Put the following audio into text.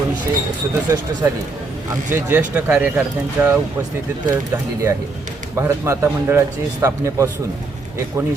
1967 साली आमचे ज्येष्ठ कार्यकर्त्यांच्या उपस्थितीत झालेली आहे. भारत माता मंडळाची स्थापनेपासून.